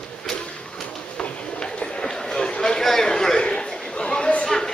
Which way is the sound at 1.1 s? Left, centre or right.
Left.